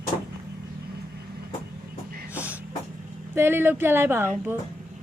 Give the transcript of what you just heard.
သဲလေးလုပ်ပြလိုက်ပါအောင်ဘို့။